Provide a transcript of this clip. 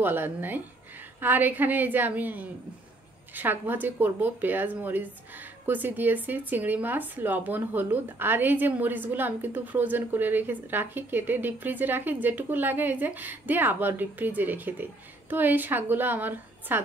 বলার নাই। আর এখানে এই যে আমি শাক ভাজি করব, পেঁয়াজ মরিচ কুচি দিয়েছি, চিংড়ি মাছ, লবণ, হলুদ। আর এই যে মরিচগুলো আমি কিন্তু ফ্রোজেন করে রাখি, কেটে ডিপ ফ্রিজে রাখি, যেটুকু লাগে এই যে দিয়ে আবার ডিপ ফ্রিজে রেখে দিই। তো এই শাকগুলো আমার ছাদ।